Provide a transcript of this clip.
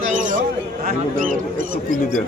একটু তুলে দেন।